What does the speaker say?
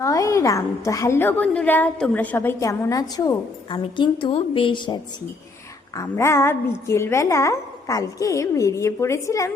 জয় রাম। তো হ্যালো বন্ধুরা, তোমরা সবাই কেমন আছো? আমি কিন্তু বেশ আছি। আমরা বিকেলবেলা কালকে বেরিয়ে পড়েছিলাম।